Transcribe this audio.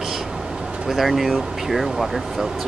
With our new pure water filter.